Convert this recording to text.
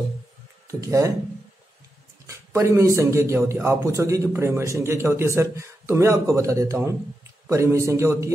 तो क्या है परिमेय संख्या क्या होती है? आप पूछोगे कि परिमेय संख्या क्या होती है सर, तो मैं आपको बता देता हूं। परिमेय संख्या होती है।